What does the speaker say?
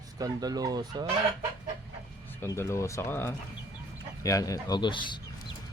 Skandalosa. Skandalosa ka ah. Yan, eh, August.